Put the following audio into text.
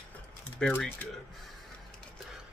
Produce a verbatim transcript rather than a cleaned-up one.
Very good.